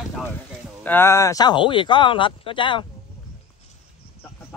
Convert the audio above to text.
À, sáu hũ gì có không Thạch? Có trái không?